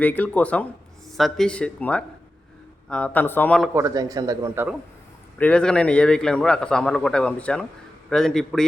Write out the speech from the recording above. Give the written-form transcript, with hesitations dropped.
Vehicle కోసం సతీష్ కుమార్, తను సోమర్లకోట junction దగ్గర ఉంటారు. ప్రీవియస్గా నేను ఏ వెహికల్ అయినా కూడా అక్కడ సోమర్లకోట పంపించాను. ప్రజెంట్ ఇప్పుడు.